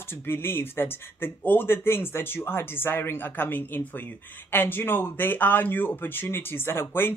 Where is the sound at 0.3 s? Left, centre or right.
Left.